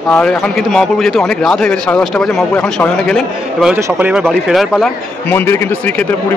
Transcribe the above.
আর এখন কিন্তু মহাপ্রভু যেহেতু অনেক রাত হয়ে গেছে, 10:30 বাজে, মহাপ্রভু এখন শয়নে গেলেন। এবার হচ্ছে সকলে এবার বাড়ি ফেরার পালা। মন্দিরে কিন্তু শ্রীক্ষেত্রে পুরী।